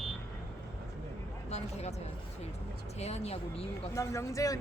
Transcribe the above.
나는 걔가 제일 좋아. 재현이하고 리우가. 난 명재현.